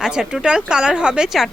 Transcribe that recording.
আচ্ছা, total colour হবে 4।